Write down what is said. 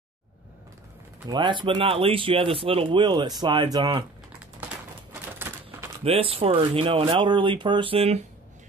Last but not least, you have this little wheel that slides on. This for, you know, an elderly person.